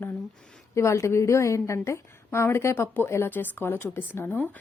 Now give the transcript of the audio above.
ఇవాళ వీడియో ఏంటంటే మామిడికాయ పప్పు ఎలా చేసుకోవాలో చూపిస్తున్నాను.